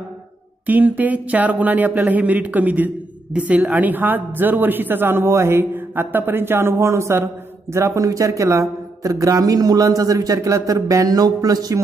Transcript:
3 ते 4 गुणांनी आपल्याला हे मेरिट कमी दिसेल आणि हा दरवर्षीचाच अनुभव आहे. आत्तापर्यंतच्या अनुभवानुसार जर आपण विचार केला तर ग्रामीण मुलांचा जर विचार केला तर 92 प्लसची.